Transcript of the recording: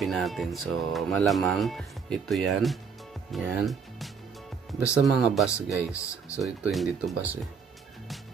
Natin. So malamang ito yan. Yan. Basta mga bus guys. So ito hindi to bus eh.